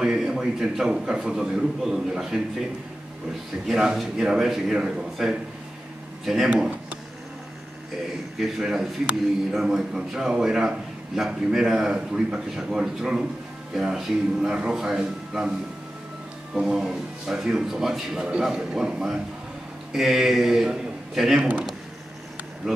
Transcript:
Hemos intentado buscar fotos de grupo donde la gente pues se quiera ver, se quiera reconocer. Tenemos, que eso era difícil y lo hemos encontrado, eran las primeras tulipas que sacó el trono, que eran así, una roja en plan como parecido a un tomate, la verdad, pero bueno, más. Tenemos.